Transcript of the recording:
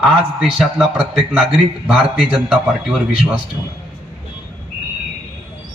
आज देशातला प्रत्येक नागरिक भारतीय जनता पार्टीवर विश्वास ठेवला.